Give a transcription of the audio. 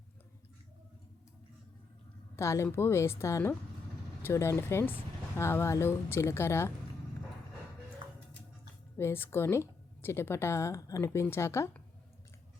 తాలింపు వేస్తాను. చూడండి ఫ్రెండ్స్, ఆవాలు జీలకర్ర వేసుకొని చిటపట అనిపించాక.